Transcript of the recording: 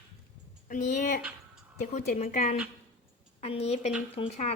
อันนี้7x7เหมือนกัน อันนี้เป็นธงชาติ